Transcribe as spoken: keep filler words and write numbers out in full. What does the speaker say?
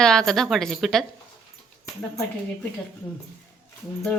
का धपाट्याच्या पिठात? धपाट्याच्या पिठात दळून.